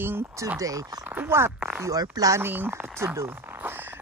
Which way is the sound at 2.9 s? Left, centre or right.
Right.